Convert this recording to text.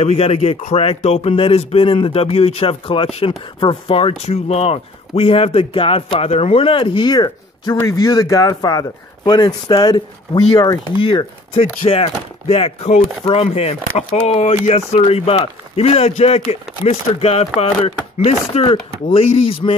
We got to get cracked open that has been in the WHF collection for far too long. We have the Godfather, and we're not here to review the Godfather, but instead, we are here to jack that coat from him. Oh, yes, sir, Bob. Give me that jacket, Mr. Godfather, Mr. Ladies Man.